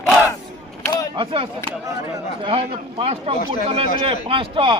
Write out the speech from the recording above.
আছে আছে, হ্যাঁ, পাঁচটা উপর তলায় পাঁচটা।